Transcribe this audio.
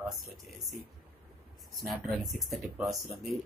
Processor వచ్చేసి Snapdragon 630 processor ఉంది.